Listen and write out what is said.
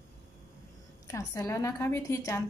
ค่ะเสร็จแล้วนะคะ วิธีจาน